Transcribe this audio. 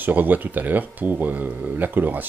Se revoit tout à l'heure pour la coloration.